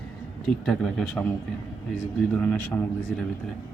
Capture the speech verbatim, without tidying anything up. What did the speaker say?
ঠিকঠাক রাখে শামুকে। এই যে দুই ধরনের শামুক দিয়েছি এটার ভিতরে।